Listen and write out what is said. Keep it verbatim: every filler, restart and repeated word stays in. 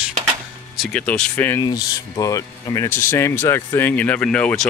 To get those fins, but I mean, it's the same exact thing. You never know. It's